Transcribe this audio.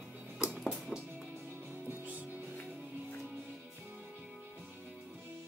Oops.